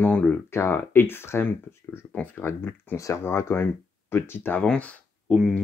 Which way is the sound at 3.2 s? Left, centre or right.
Left.